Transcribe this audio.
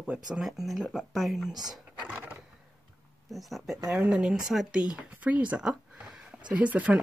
Webs on it and they look like bones. There's that bit there, and then inside the freezer, so here's the front.